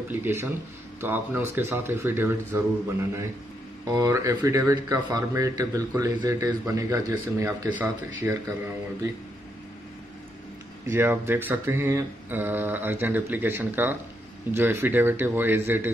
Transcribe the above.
Application, तो आपने उसके साथ एफिडेविट ज़रूर बनाना है। और एफिडेविट का फॉर्मेट बिल्कुल as it is बनेगा जैसे मैं आपके साथ शेयर कर रहा हूँ अभी। ये आप देख सकते हैं अर्जेंट एप्लीकेशन का जो एफिडेविट है वो as it is.